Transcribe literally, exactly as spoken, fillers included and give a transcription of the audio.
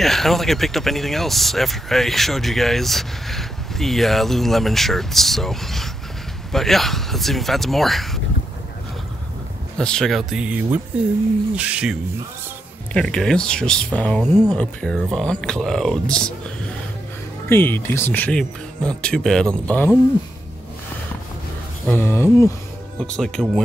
Yeah, I don't think I picked up anything else after I showed you guys the uh, Lululemon shirts, so. But yeah, let's see if we can find some more. Let's check out the women's shoes. Alright guys, just found a pair of On Clouds. Pretty decent shape, not too bad on the bottom. Um, looks like a